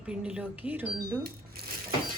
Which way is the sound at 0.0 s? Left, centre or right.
Centre.